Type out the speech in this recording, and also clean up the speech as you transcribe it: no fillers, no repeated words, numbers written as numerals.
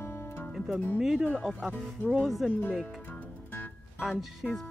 in the middle of a frozen lake, and she's